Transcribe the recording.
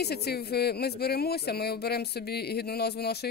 Місяців ми зберемося, ми оберемо собі гідну назву нашої.